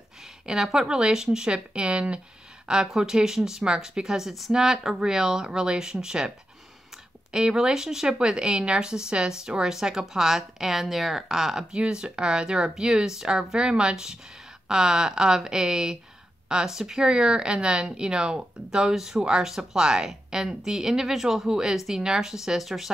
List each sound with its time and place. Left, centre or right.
0.5 s speech: centre
7.3 s speech: centre
11.7 s speech: centre